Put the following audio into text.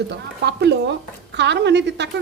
పప్పులో కారం అనేది తక్కువ.